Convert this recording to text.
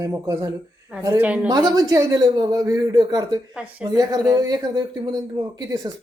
मोकळा झालो. अरे, माझं channel माझा पण चॅनल आहे बाबा, मी व्हिडिओ काढतोय. 500 मग एखादा व्यक्ती म्हणून की बाबा किती.